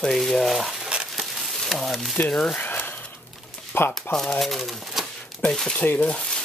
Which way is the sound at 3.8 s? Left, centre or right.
Left.